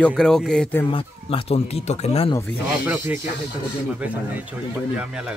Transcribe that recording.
Yo creo que este es más tontito que Nano, fíjate. No, pero fíjate que estas últimas veces me he hecho, ya me.